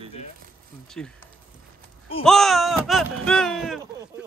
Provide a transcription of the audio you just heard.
찌. 아!